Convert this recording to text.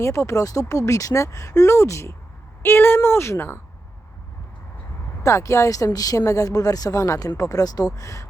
Po prostu publiczne ludzi. Ile można? Tak, ja jestem dzisiaj mega zbulwersowana tym po prostu.